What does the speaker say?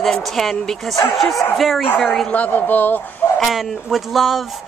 Than 10 because he's just very, very lovable and would love.